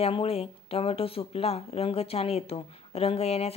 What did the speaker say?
त्यामुळे टोमॅटो सूपला रंग छान येतो. रंग येण्यासाठी.